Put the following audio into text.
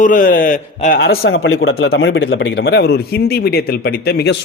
ஒரு அரசாங்க பள்ளிக்கூடத்தில் தமிழ் மீடியத்தில் படிக்கிற மாதிரி அவர் ஒரு ஹிந்தி மீடியத்தில் படித்த மிக